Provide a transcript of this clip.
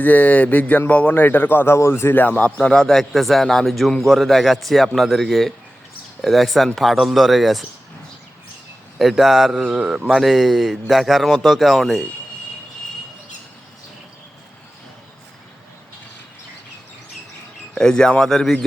যে বিজ্ঞান ভবনে এটার কথা বলছিলাম, আপনারা দেখতেছেন, আমি জুম করে দেখাচ্ছি আপনাদেরকে। দেখছেন ফাটল ধরে গেছে, এটার মানে দেখার মতো কেউ নেই। এই যে আমাদের বিজ্ঞান।